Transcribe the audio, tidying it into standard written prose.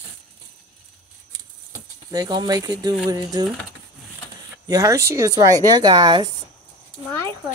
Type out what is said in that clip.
They gonna make it do what it do. Your Hershey is right there, guys. My.